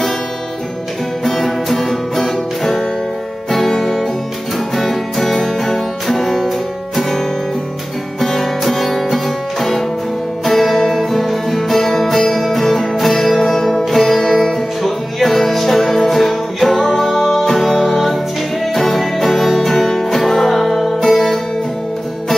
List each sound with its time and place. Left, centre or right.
1.2 s music: centre
8.2 s music: centre
16.7 s music: centre
17.1 s music: centre
20.4 s music: centre